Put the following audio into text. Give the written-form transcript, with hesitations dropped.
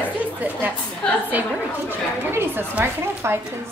That same word. You're getting so smart. Can I have 5, please?